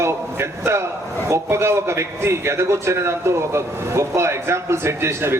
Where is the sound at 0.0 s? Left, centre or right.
Right.